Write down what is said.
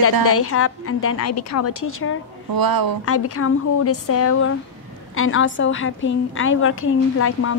That they have, and then I become a teacher. Wow. I become who the server, and also helping. I working like mom.